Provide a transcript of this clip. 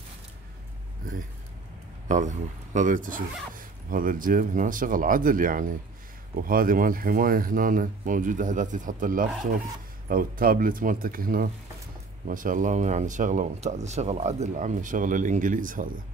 إيه. هذا هو، هذا تشوف هذا الجيب هنا شغل عدل يعني. وهذه مال الحماية هنا موجودة، هذا تحط اللابتوب أو التابلت مالتك هنا، ما شاء الله، يعني شغلة ممتازة، شغل عدل عمي، شغل الإنجليز هذا.